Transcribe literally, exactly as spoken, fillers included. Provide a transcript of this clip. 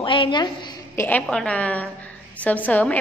Em nhé, để em còn à, sớm sớm em.